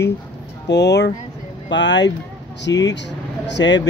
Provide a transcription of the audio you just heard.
4, 5, 6, 7.